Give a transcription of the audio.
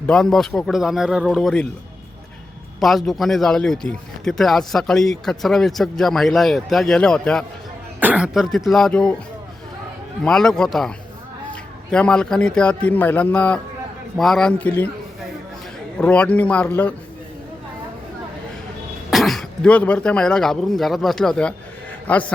Don बॉस्कोकडे जाणाऱ्या रोडवरील 5 दुकाने जाळली होती. तिथे आज सकाळी कचरा वेचक ज्या महिला आहेत त्या गेल्या होत्या, तर तिथला जो मालक होता त्या मालकाने त्या 3 महिलांना मारहाण केली, रॉडनी मारलं. दिवसभर त्या महिला घाबरून घरात बसल्या होत्या. आज.